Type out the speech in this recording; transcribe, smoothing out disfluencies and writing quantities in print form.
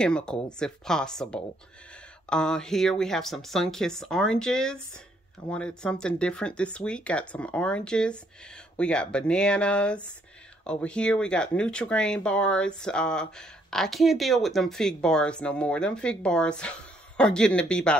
Chemicals if possible. Here we have some Sunkist oranges. I wanted something different this week. Got some oranges. We got bananas. Over here we got Nutri-Grain bars. I can't deal with them fig bars no more. Them fig bars are getting to be about